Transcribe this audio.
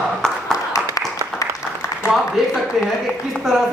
तो आप देख सकते हैं कि किस तरह।